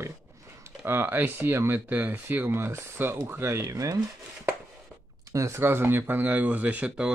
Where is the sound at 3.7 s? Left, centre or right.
Right.